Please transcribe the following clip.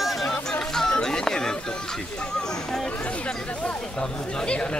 No ja nie wiem, kto tu siedzi.